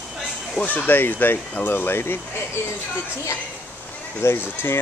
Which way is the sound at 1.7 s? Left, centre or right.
Left.